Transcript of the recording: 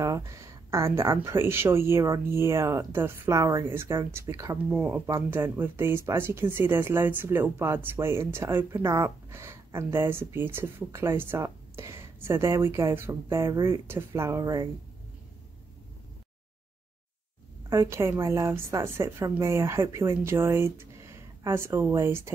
And I'm pretty sure year on year the flowering is going to become more abundant with these. But as you can see, there's loads of little buds waiting to open up, and there's a beautiful close-up. So there we go, from bare root to flowering. Okay, my loves, that's it from me. I hope you enjoyed. As always, take